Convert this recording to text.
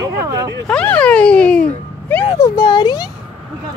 Hi. Hey, little buddy.